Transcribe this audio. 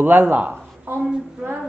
Umbrella. Umbrella.